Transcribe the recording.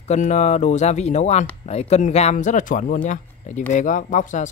Cân đồ gia vị nấu ăn. Đấy, cân gam rất là chuẩn luôn nhá. Đấy, thì về các bác bóc ra.